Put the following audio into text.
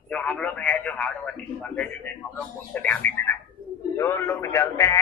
जो हम लोग है, जो हार्ड वर्किंग बंदे हैं, हम लोग को उन पर ध्यान नहीं देना है। जो लोग जलते हैं।